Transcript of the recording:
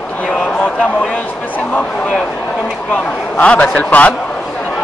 Qui a monté à Montréal spécialement pour Comic Con. Ah, ben c'est le fun.